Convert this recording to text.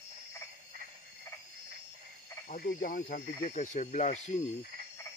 Atau jangan sampai dia ke sebelah sini.